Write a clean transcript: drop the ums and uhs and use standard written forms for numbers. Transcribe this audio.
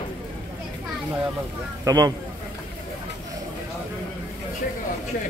Bunu ayarlarız ya. Tamam.